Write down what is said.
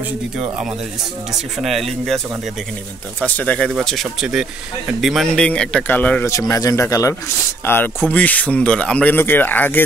দ্বিতীয় আমাদের ডিসক্রিপশনে লিঙ্ক দেওয়া আছে, ওখান থেকে দেখে নেবেন। তো ফার্স্টে দেখাই দেবো হচ্ছে সবচেয়ে ডিমান্ডিং একটা কালার, হচ্ছে ম্যাজেন্টা কালার, আর খুবই সুন্দর। আমরা কিন্তু এর আগে